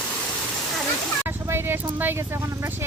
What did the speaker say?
আর সবাই রে সন্ধ্যায় গেছে, এখন আমরা।